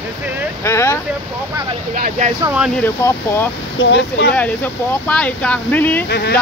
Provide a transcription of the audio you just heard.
They say pork, there is someone here they call pork. They say, yeah, they say pork ika, meaning.